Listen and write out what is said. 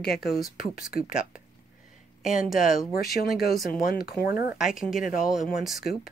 Gecko's poop scooped up. And where she only goes in one corner, I can get it all in one scoop.